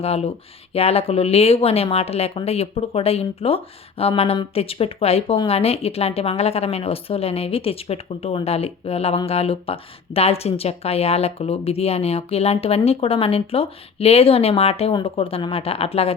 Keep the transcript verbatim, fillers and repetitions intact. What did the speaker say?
లవంగాలు, యాలకులు లేవు అనే మాట లేకుండా ఎప్పుడు కూడా ఇంట్లో మనం తెచ్చిపెట్టుకో అయిపోగానే ఇట్లాంటి మంగళకరమైన వస్తువులు అనేవి తెచ్చిపెట్టుకుంటూ ఉండాలి. లవంగాలు, ప దాల్చిన చెక్క, యాలకులు, బిర్యానీ ఆకు ఇలాంటివన్నీ కూడా మన ఇంట్లో లేదు అనే మాటే ఉండకూడదు అనమాట. అట్లాగా.